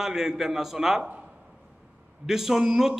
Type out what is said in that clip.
Et internationale de son.